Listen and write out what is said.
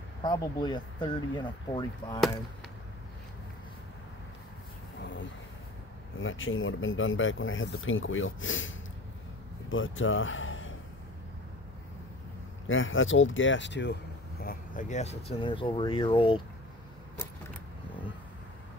Probably a 30 and a 45. And that chain would have been done back when I had the pink wheel. But yeah, that's old gas too. That gas that's in there is over a year old.